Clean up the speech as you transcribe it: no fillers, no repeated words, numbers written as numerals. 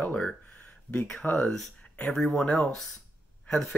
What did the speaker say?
Color because everyone else had the